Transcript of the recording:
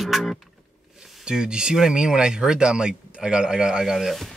Dude, you see what I mean? When I heard that, I'm like, I got it.